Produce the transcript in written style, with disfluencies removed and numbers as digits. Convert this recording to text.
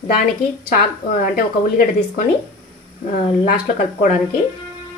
దానికి అంటే ఒక ఉల్లిగడ్డ తీసుకొని లాస్ట్లో కలుపుకోవడానికి.